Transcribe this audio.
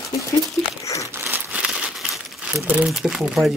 तोपर्यंत फूफा जी।